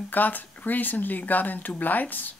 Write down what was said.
Recently got into Blights.